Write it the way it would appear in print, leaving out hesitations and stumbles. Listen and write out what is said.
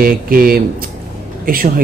Que ellos.